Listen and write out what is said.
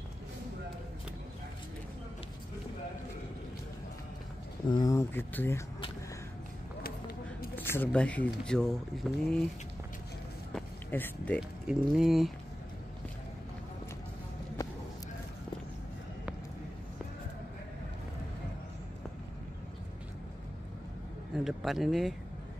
Oh gitu ya. Serba hijau ini SD ini. Yang depan ini.